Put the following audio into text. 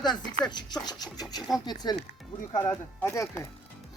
Buradan zikzak şık şık şık şık şık şık etseli. Vur yukarı hadi. Hadi Elkay.